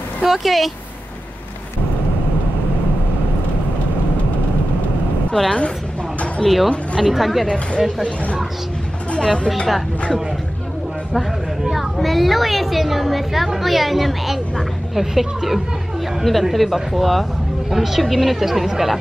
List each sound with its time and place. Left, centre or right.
0.2 s speech: centre
5.3 s a woman's voice: centre
6.4 s speech: centre
7.4 s speech: left
11.7 s speech: centre